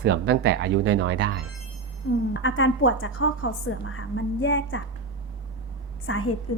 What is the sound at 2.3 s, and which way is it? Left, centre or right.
A woman's voice, left.